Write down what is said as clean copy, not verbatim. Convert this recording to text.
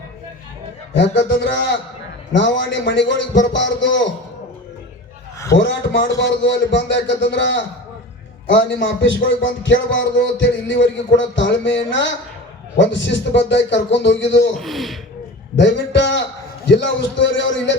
ಯಾಕಂತಂದ್ರ ನಾವ ನಿಮ್ಮ ಮನೆಗಳಿಗೆ ಬರಬಾರ್ದು, ಹೋರಾಟ ಮಾಡಬಾರ್ದು, ಅಲ್ಲಿ ಬಂದ ಯಾಕಂತಂದ್ರ ನಿಮ್ಮ ಆಫೀಸ್ಗಳಿಗೆ ಬಂದು ಕೇಳಬಾರ್ದು ಅಂತೇಳಿ ಇಲ್ಲಿವರೆಗೆ ಕೂಡ ತಾಳ್ಮೆಯನ್ನ ಒಂದು ಶಿಸ್ತುಬದ್ಧಾಗಿ ಕರ್ಕೊಂಡು ಹೋಗಿದ್ದು. ದಯವಿಟ್ಟ ಜಿಲ್ಲಾ ಉಸ್ತುವಾರಿ ಅವರು ಇಲ್ಲೇ.